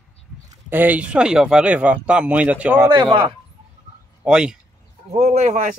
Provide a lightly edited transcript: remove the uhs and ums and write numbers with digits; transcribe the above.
É isso aí, ó. Vai levar o tamanho da tilápia. Vou levar. Olha aí. Vou levar essa.